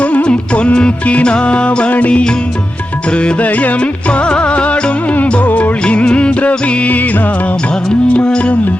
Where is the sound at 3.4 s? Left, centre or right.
Left.